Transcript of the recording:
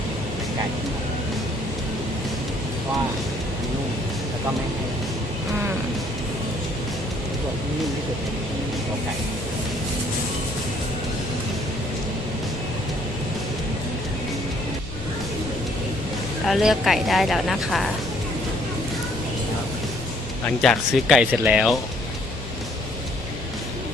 ไก่ครับ ว่ามันนุ่มแล้วก็ไม่แห้ง ส่วนที่นุ่มที่สุดในตัวไก่ เราเลือกไก่ได้แล้วนะคะ หลังจากซื้อไก่เสร็จแล้ว